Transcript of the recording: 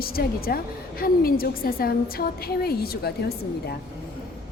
시작이자 한민족 사상 첫 해외 이주가 되었습니다.